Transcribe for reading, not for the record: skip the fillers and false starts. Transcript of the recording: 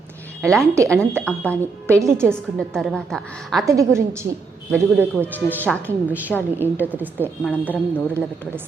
అలాంటి అనంత్ అంబానీ పెళ్లి చేసుకున్న తర్వాత అతడి గురించి వెలుగులోకి వచ్చిన షాకింగ్ విషయాలు ఏంటో తెలిస్తే మనందరం నోరుల పెట్టవలసి.